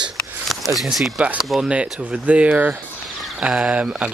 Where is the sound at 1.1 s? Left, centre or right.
Centre.